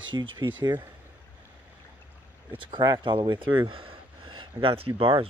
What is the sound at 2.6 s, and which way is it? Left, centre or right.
Speech, right.